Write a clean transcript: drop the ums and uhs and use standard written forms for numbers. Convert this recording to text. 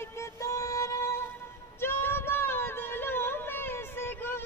एक तारा जो बादलों में से।